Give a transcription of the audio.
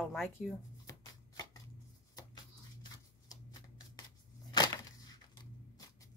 Don't like you.